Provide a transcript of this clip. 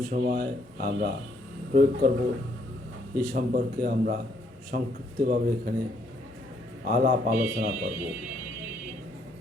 সময় আমরা প্রয়োগ করব, এই সম্পর্কে আমরা সংক্ষিপ্তভাবে এখানে আলাপ আলোচনা করব।